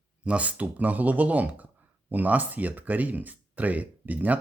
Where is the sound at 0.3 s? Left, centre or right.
Right.